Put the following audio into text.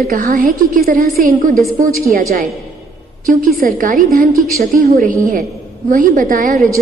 कहा है कि किस तरह से इनको डिस्पोज किया जाए, क्योंकि सरकारी धन की क्षति हो रही है। वहीं बताया।